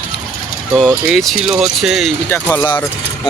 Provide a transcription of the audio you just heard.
তো এই ছিল হচ্ছে ইটাখোলার